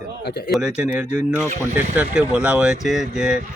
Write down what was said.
আচ্ছা, বলেছেন। এর জন্য কন্ট্রাক্টরকে বলা হয়েছে যে।